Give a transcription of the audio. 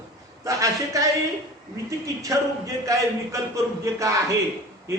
तर असे काही विचिकिच्छारूप जे काय विकल्परूप जे काय आहे हे.